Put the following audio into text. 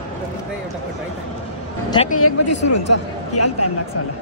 एउटा फोटो है त। ठ्याक्कै 1 बजी सुरु हुन्छ कि अलिक टाइम लाग्छ होला?